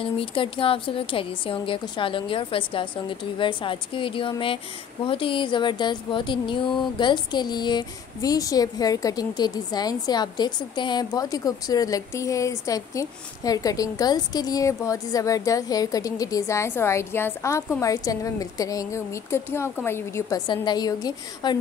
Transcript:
उम्मीद करती हूँ आप सब लोग खैरियत से होंगे, खुशहाल होंगे और फर्स्ट क्लास होंगे। तो व्यूअर्स, आज की वीडियो में बहुत ही ज़बरदस्त, बहुत ही न्यू गर्ल्स के लिए V shape hair cutting के डिज़ाइन से आप देख सकते हैं, बहुत ही खूबसूरत लगती है इस टाइप की hair cutting girls के लिए। बहुत ही ज़बरदस्त हेयर कटिंग के डिज़ाइन और आइडियाज़ आपको हमारे चैनल में मिलते रहेंगे। उम्मीद करती हूँ आपको हमारी वीडियो पसंद आई होगी और।